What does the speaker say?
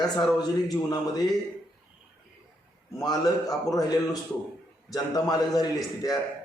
सार्वजनिक जीवनामध्ये मालक आपण राहिलेला नसतो, जनता मालक झालेली असते त्या.